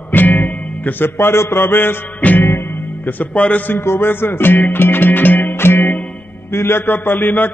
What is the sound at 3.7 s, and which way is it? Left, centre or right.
A man's voice, left.